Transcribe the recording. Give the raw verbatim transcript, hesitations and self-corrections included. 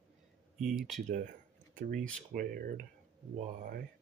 e to the three squared y.